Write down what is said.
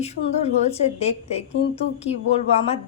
সুন্দর হয়েছে দেখতে, কিন্তু কি বলবো আমার।